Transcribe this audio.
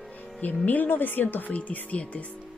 Y en 1927.